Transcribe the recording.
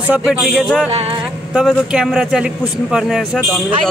सबै ठिकै छ। तपाईँको क्यामेरा चाहिँ अलिक पुस्नु पर्ने रहेछ, धमिलो।